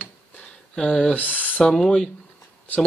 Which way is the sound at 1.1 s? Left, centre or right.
Left.